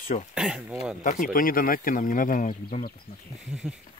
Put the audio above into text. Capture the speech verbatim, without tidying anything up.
Все. Ну ладно. Так никто не донатьте нам, не надо нам этих донатов нахрен.